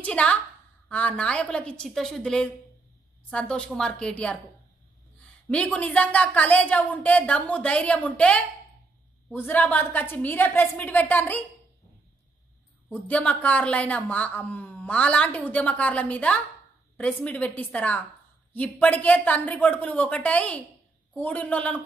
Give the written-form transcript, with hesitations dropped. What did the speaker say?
ఆ నాయకులకి చిత్తశుద్ధి లేదు సంతోష్ కుమార్ కేటీఆర్కు. మీకు నిజంగా కలేజా ఉంటే, దమ్ము ధైర్యం ఉంటే హుజురాబాద్కి వచ్చి మీరే ప్రెస్ మీట్ పెట్టండి. ఉద్యమకారులైన మాలాంటి ఉద్యమకారుల మీద ప్రెస్ మీట్ పెట్టిస్తారా? ఇప్పటికే తండ్రి కొడుకులు ఒకటై కూడున్నోళ్ళను.